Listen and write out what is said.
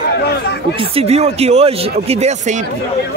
O que se viu aqui hoje é o que vê sempre.